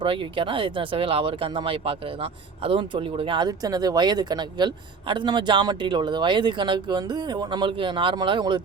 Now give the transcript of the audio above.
ரூபாய்க்கு விற்கிறாருன்னா அது எத்தனை சதவீதம் லாபம் இருக்குது, அந்த மாதிரி பார்க்குறது தான். அதுவும் சொல்லிக் கொடுக்குறேன். அடுத்து என்னது வயது கணக்குகள். அடுத்து நம்ம ஜாமெட்ரியில் உள்ளது வயது கணக்கு வந்து நம்மளுக்கு நார்மலாகவே உங்களுக்கு.